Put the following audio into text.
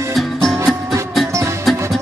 (no speech)